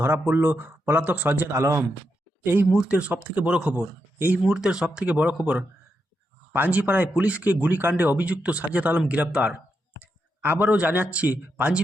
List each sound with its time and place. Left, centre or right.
0.0 s speech: right
1.5 s speech: right
2.4 s speech: right
4.4 s speech: centre
10.4 s speech: right